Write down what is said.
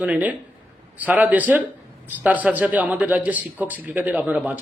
এনে সারা দেশের, তার সাথে সাথে আমাদের রাজ্যের শিক্ষক শিক্ষিকাদের আপনারা বাঁচান।